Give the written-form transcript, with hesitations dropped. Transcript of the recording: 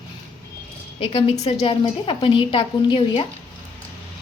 एका मिक्सर जारमध्ये आपण ही टाकून घेऊया.